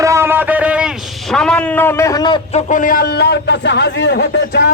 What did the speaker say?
আমাদের এই সামান্য মেহনতটুকুনি আল্লাহর কাছে হাজির হতে চাই।